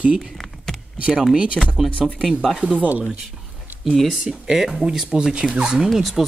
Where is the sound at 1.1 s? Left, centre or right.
Centre.